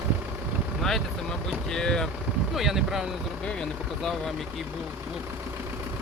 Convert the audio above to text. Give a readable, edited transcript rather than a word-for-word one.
Знаєте, це, мабуть, ну, я неправильно зробив, я не показав вам, який був звук.